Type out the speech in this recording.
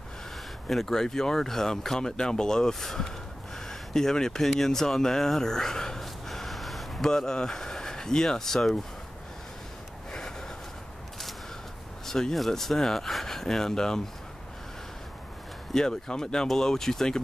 in a graveyard. Comment down below if you have any opinions on that, or but yeah, so yeah, that's that. And yeah, but comment down below what you think about.